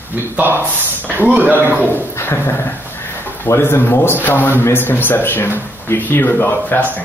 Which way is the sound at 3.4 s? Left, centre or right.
Left.